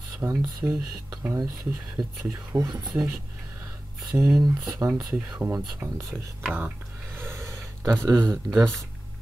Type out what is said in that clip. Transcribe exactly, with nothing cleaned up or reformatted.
zwanzig, dreißig, vierzig, fünfzig, zehn, zwanzig, fünfundzwanzig. Da. Das ist das.